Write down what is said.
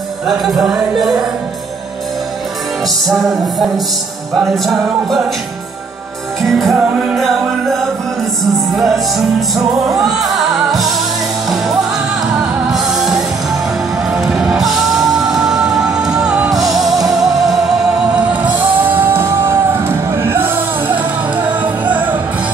Like a blind man. I sat on the fence, but I turn back. Keep coming out with love, but this is less than torn. Why? Why? Love, love, love, love.